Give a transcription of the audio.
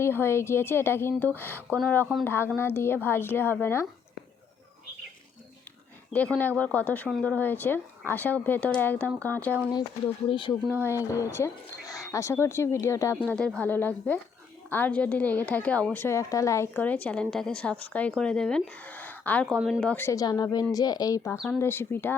হয়ে গিয়েছে। এটা কিন্তু কোনো রকম ঢাকনা দিয়ে ভাজলে হবে না। দেখুন একবার কত সুন্দর হয়েছে। আশা ভেতরে একদম কাঁচা উনি পুরোপুরি শুকনো হয়ে গিয়েছে। আশা করছি ভিডিওটা আপনাদের ভালো লাগবে। আর যদি লেগে থাকে অবশ্যই একটা লাইক করে চ্যানেলটাকে সাবস্ক্রাইব করে দেবেন। আর কমেন্ট বক্সে জানাবেন যে এই পাকান রেসিপিটা।